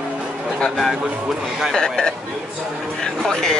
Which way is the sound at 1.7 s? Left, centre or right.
Centre.